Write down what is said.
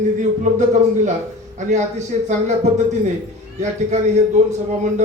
निधी उपलब्ध करून दिला आणि अतिशय चांगल्या पद्धतीने या ठिकाणी हे दोन सभामंडप.